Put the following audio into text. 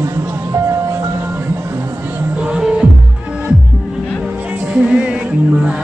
Take my